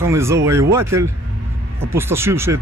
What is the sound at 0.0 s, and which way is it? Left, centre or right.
Speech, centre.